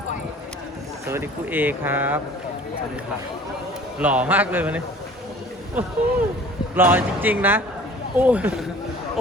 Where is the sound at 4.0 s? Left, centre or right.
Centre.